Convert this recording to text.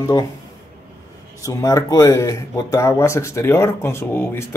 Su marco de botaguas exterior con su vista.